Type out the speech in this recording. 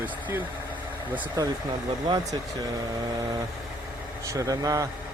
Стіль. Висота вікна 2,20, ширина.